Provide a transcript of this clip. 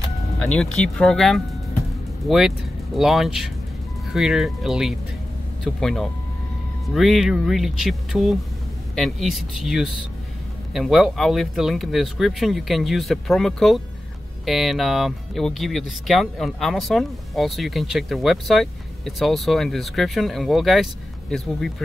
A new key program with Launchcritter Elite 2.0. Really, really cheap tool and easy to use. And well, I'll leave the link in the description. You can use the promo code and it will give you a discount on Amazon. Also, you can check their website. It's also in the description. And well, guys, this will be